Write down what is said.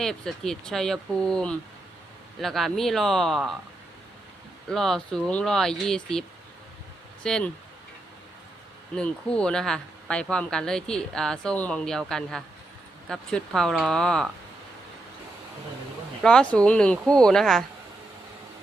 พสถิตชัยภูมิ แล้วก็มีล้อสูง120เส้นหนึ่งคู่นะคะ ไปพร้อมกันเลยที่ส่งหมองเดียวกันค่ะ กับชุดเพลาล้อ ล้อสูงหนึ่งคู่นะคะ